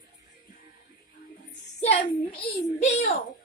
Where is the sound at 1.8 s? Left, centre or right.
Left.